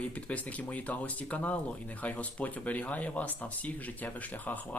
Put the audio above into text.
Підписники мої та гості каналу, і нехай Господь оберігає вас на всіх життєвих шляхах.